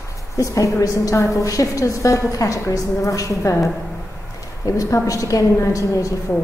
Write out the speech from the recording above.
This paper is entitled Shyfter's Verbal Categories in the Russian Verb. It was published again in 1984.